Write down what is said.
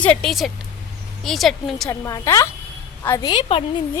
ఈ చెట్టు నుంచి అనమాట అది పండింది.